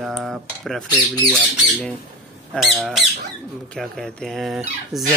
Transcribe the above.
Preferably आप ले लें क्या कहते हैं।